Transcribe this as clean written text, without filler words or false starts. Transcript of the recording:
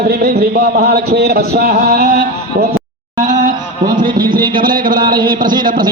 శ్రీం హ్రీం శ్రీం ఓం మహాలక్ష్మీ నమః స్వాహ. ఓం ఓం శ్రీం హ్రీం శ్రీం కమలే కమలాలయే ప్రసీద.